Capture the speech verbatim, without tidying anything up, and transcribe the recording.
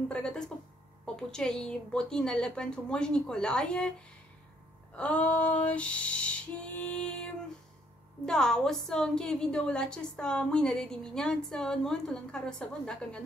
Pregătesc papucei, botinele pentru Moș Nicolae uh, și da, o să închei videoul acesta mâine de dimineață, în momentul în care o să văd dacă mi-a